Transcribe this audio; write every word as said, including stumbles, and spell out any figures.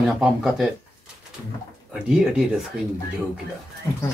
ᱧᱟᱯᱟᱢ ᱠᱟᱛᱮ ᱟᱹᱰᱤ ᱟᱹᱰᱤ ᱨᱟᱹᱥᱠᱟᱹᱧ ᱵᱩᱡᱷᱟᱹᱣ ᱠᱮᱫᱟ।